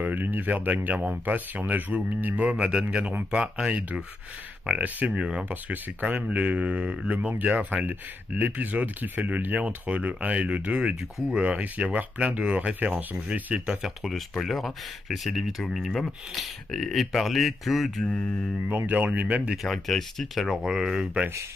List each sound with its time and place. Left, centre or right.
0.0 s speech: right
2.5 s speech: right
5.5 s speech: right
7.2 s speech: right
13.8 s speech: centre
18.7 s speech: right
19.5 s speech: centre
20.5 s speech: centre